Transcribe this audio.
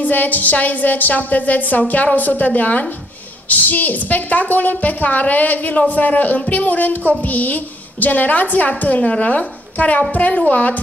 50, 60, 70 sau chiar 100 de ani și spectacolul pe care vi-l oferă în primul rând copiii, generația tânără, care a preluat.